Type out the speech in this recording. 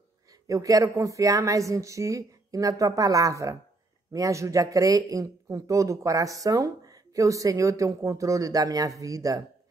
Eu quero confiar mais em Ti e na Tua palavra. Me ajude a crer com todo o coração que o Senhor tem um controle da minha vida.